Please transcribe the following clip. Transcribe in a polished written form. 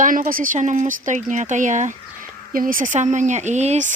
Ano kasi siya ng mustard niya, kaya yung isasama niya is